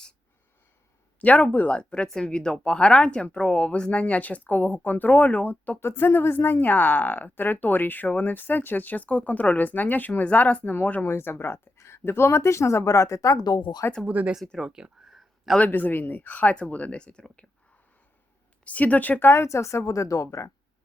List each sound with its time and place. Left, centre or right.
1.2 s speech: left
5.8 s a woman's voice: left
11.0 s speech: left
14.1 s speech: right
14.6 s speech: centre
15.5 s speech: left
18.6 s speech: left
19.3 s a woman's voice: left